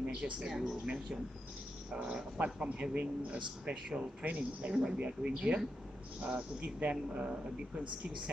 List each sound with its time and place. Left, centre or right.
0.0 s speech: right
2.3 s speech: right
6.9 s speech: right